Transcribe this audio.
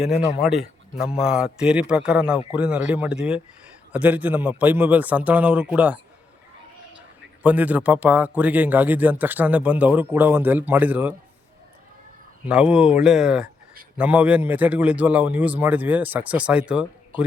ಏನೇನೋ ಮಾಡಿ ನಮ್ಮ ಥಿಯರಿ ಪ್ರಕಾರ ನಾವು ಕುರಿನ ರೆಡಿ ಮಾಡಿದ್ವಿ. ಅದೇ ರೀತಿ ನಮ್ಮ ಪೈ ಮೊಬೈಲ್ ಸಂತಣ್ಣನವರು ಕೂಡ ಬಂದಿದ್ದರು. ಪಾಪ ಕುರಿಗೆ ಹಿಂಗಾಗಿದೆ ಅಂದ ತಕ್ಷಣವೇ ಬಂದು ಅವರು ಕೂಡ ಒಂದು ಹೆಲ್ಪ್ ಮಾಡಿದರು. ನಾವು ಒಳ್ಳೆ ನಮ್ಮವೇನು ಮೆಥಡ್ಗಳಿದ್ವಲ್ಲ, ಅವನ್ನ ಯೂಸ್ ಮಾಡಿದ್ವಿ, ಸಕ್ಸಸ್ ಆಯಿತು ಕುರಿ.